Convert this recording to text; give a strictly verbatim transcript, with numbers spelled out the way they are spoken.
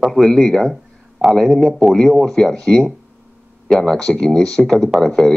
Υπάρχουν λίγα, αλλά είναι μια πολύ όμορφη αρχή για να ξεκινήσει κάτι παρεμφερές.